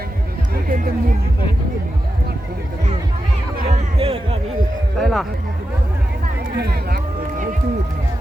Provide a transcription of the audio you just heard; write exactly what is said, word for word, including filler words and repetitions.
มันเป็นแต่มุนไป ได้ล่ะ